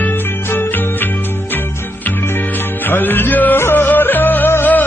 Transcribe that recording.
달려라.